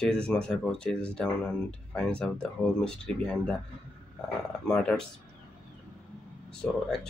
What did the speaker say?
Chases Masako, chases down and finds out the whole mystery behind the murders. So.